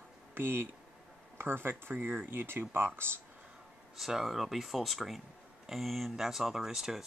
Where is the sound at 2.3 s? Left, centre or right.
Right.